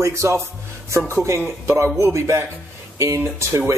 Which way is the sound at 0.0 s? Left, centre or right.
Right.